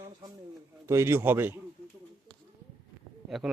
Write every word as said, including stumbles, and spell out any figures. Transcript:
তৈরি হবে। এখন।